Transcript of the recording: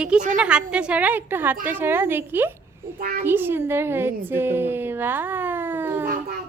দেখি শোনা, হাতটা সরা, একটু হাতটা সরা, দেখি কি সুন্দর হয়েছে। বাহ।